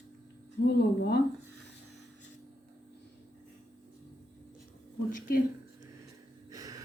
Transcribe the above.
Голова. Очки.